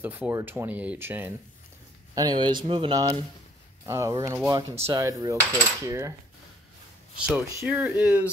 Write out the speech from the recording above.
The 428 chain. Anyways, moving on. We're going to walk inside real quick here. So here is